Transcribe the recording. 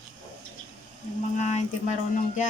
Yung mga hindi marunong dyan.